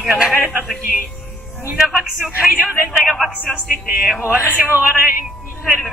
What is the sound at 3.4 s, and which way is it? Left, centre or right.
Speech, centre.